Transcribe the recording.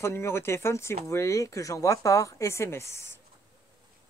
Numéro de téléphone si vous voulez que j'envoie par SMS.